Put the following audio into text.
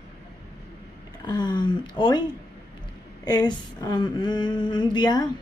Hoy es un día.